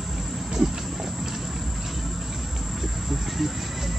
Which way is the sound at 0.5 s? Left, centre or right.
Centre.